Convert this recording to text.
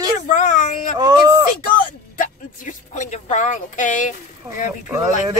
It wrong. Oh. It's Cinco. You're spelling it wrong, okay? There gonna be people like